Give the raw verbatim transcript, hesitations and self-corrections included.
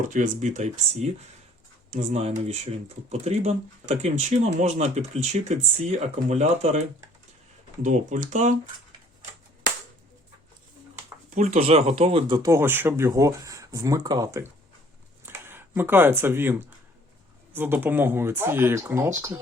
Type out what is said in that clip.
U S B Type-C. Не знаю, навіщо він тут потрібен. Таким чином можна підключити ці акумулятори до пульта. Пульт уже готовий до того, щоб його вмикати. Вмикається він за допомогою цієї кнопки.